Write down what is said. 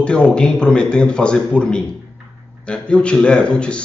Ter alguém prometendo fazer por mim. Eu te levo, eu te